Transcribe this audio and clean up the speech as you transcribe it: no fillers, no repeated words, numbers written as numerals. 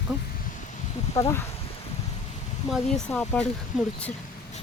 இப்போ தான் மதிய சாப்பாடு முடிச்சு.